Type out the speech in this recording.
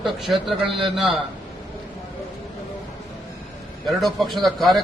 ಕ್ಷೇತ್ರಗಳಲ್ಲಿನ ಎರಡು ಪಕ್ಷದ ಕಾರ್ಯ.